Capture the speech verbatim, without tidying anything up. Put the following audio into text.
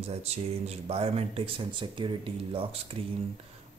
I changed biometrics and security, lock screen.